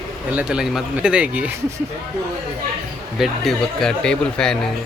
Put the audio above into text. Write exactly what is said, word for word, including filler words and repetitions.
ಎಲ್ಲ ತೆಲ್ಲ ಮದ್ಮೆ ಹೇಗೆ ಬೆಡ್ ಬೊಕ್ಕ ಟೇಬಲ್ ಫ್ಯಾನ್.